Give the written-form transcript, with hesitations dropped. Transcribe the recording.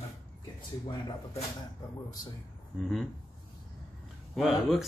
Get too wound up about that, but we'll see. Mm-hmm. Well, it looks